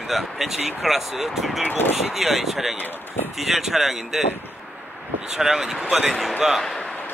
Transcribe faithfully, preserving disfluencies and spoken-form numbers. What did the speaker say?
벤츠 E클래스 이이공 씨디아이 차량이에요. 디젤 차량인데 이 차량은 입고가 된 이유가